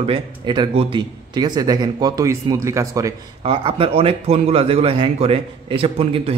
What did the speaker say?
এটার গতি, ঠিক আছে? দেখেন কত স্মুথলি কাজ করে। আপনার অনেক ফোনগুলো যেগুলো হ্যাং করে, এসব ফোন কিন্তু।